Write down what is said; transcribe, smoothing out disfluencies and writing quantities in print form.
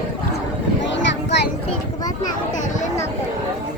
నాకు కళ్ళు తిరిగిపోతున్నాయి తల్లి నాకు.